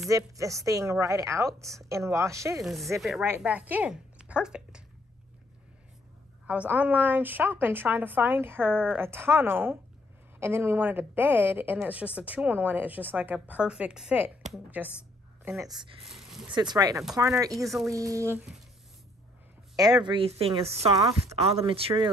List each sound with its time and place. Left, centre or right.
0.1 s a woman's voice: centre
6.4 s a woman's voice: centre
16.1 s a sound: centre
16.4 s a woman's voice: centre
19.8 s a woman's voice: centre